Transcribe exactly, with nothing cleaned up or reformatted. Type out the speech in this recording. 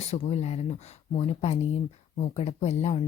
സുഖമില്ലായിരുന്നു. മോന് പനിയും മൂക്കടപ്പും എല്ലാം.